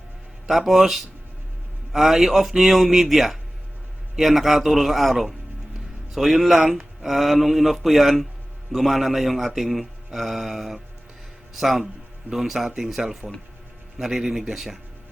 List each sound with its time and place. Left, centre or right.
0.4 s a man's voice: centre